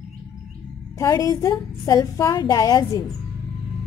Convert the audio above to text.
Third is the sulfadiazine.